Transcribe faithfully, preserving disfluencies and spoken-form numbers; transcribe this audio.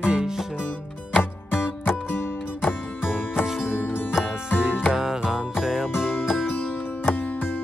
Wischen. Und ich fühl, dass ich daran verblut.